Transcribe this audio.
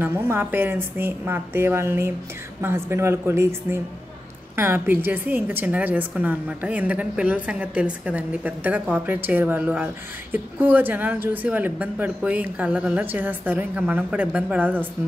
మా పేరెంట్స్ని, మా అత్తయ్య వాళ్ళని, మా హస్బెండ్ వాళ్ళ కొలీగ్స్ని పిలిచేసి ఇంకా చిన్నగా చేసుకున్నాను అనమాట. ఎందుకంటే పిల్లల సంగతి తెలుసు కదండి, పెద్దగా కోఆపరేట్ చేయరు వాళ్ళు. ఎక్కువగా జనాలు చూసి వాళ్ళు ఇబ్బంది పడిపోయి ఇంకా అల్లరి అల్లరి చేసేస్తారు. ఇంకా మనం కూడా ఇబ్బంది పడాల్సి వస్తుంది.